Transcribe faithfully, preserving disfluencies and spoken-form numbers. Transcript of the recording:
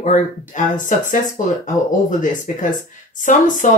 Are uh, successful uh, over this because some sort.